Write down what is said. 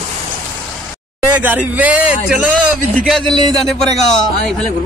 गाड़ी पे चलो, अभी ढेकियाजुली जाने पड़ेगा।